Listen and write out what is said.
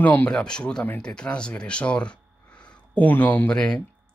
Un hombre absolutamente transgresor, un hombre